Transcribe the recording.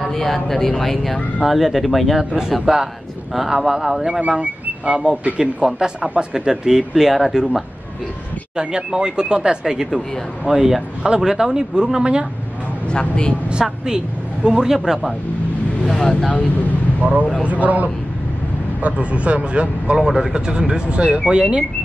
Lihat dari mainnya. Lihat dari mainnya terus suka. Awal-awalnya memang mau bikin kontes apa sekedar dipelihara di rumah? Sudah niat mau ikut kontes kayak gitu? Iya. Oh iya. Kalau boleh tahu nih burung namanya? Sakti. Sakti. Umurnya berapa? Kita nggak tahu itu. Kalau umur sih kurang lebih. Aduh susah ya Mas ya. Kalau nggak dari kecil sendiri susah ya. Oh ya, ini.